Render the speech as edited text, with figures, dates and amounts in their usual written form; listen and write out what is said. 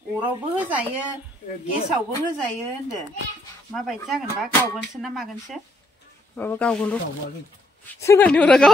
अरावबो होजायो गेसावबो होजायो होनदो। माबायदि जागोनबा गावगोनसो ना मागोनसो? माबा गावगोन र'। जोंहानि अरा।